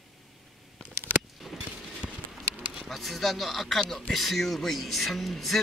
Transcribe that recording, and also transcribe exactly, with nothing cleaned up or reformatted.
マツダの赤のエスユーブイさんまる。